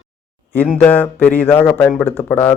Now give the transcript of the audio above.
இந்த பெரிதாக பயன்படுத்தப்படாத.